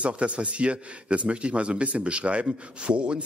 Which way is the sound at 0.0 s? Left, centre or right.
Right.